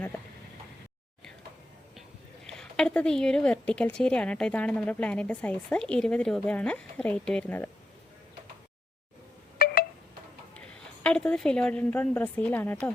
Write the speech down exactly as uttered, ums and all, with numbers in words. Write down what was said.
അടുത്തത് ഈ ഒരു വെർട്ടിക്കൽ ചീരയാണ് കേട്ടോ. ഇതാണ് നമ്മുടെ പ്ലാന്റിന്റെ സൈസ്. ഇരുപത് രൂപയാണ് റേറ്റ് വരുന്നത്. അടുത്തത് ഫിലോഡെൻഡ്രോൺ ബ്രസീലാണ് കേട്ടോ.